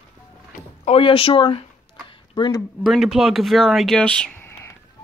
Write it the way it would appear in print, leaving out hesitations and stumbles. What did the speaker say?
Oh yeah, sure. Bring the plug there, I guess.